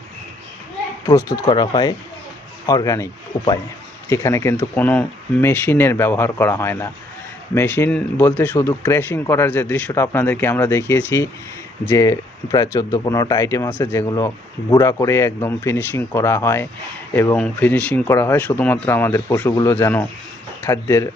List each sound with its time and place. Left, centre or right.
1.0 s speech: centre